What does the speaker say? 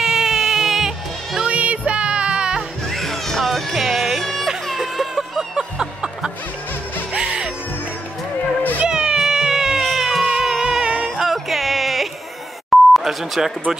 Luísa! Ok. Yeah! Ok. A gente acabou.